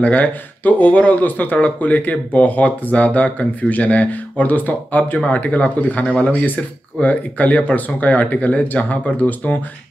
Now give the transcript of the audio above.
लगा है। तो ओवरऑल दोस्तों तड़प को लेके बहुत ज़्यादा कंफ्यूजन है। और दोस्तों अब जो मैं आर्टिकल आपको दिखाने वाला हूँ ये सिर्फ कल या परसों का आर्टिकल है, जहां पर दोस्तों